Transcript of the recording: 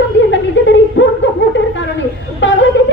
দিয়ে না নিজেদের এই ভোটের কারণে বাংলাদেশের।